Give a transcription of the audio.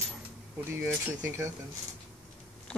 What do you actually think happened?